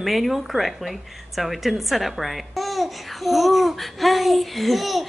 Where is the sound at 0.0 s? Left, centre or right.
Centre.